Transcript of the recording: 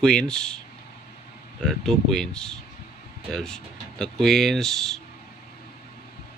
Queens. There are two queens. There's the queens.